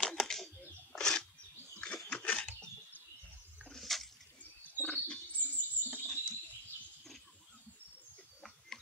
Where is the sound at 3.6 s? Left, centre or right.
Centre.